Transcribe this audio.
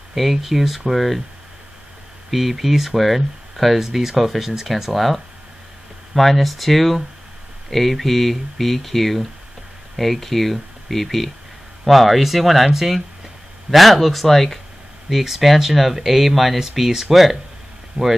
AQ squared BP squared, because these coefficients cancel out, minus 2 AP BQ AQ BP. Wow, are you seeing what I'm seeing? That looks like the expansion of A minus B squared, where